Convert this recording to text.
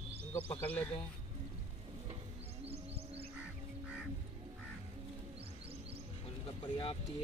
उनको पकड़ लेते हैं और उनका पर्याप्त ये।